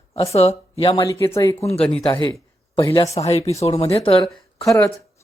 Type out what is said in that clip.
असं या मालिकेचं एकूण गणित आहे. पहिल्या 6 एपिसोडमध्ये तर खरंच.